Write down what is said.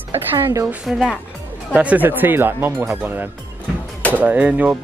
A candle for that. That's just a tea light. Mum will have one of them. Put that in your